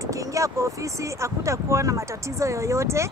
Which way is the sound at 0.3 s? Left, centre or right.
Right.